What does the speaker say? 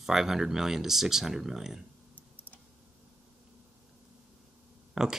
500 million to 600 million. Okay.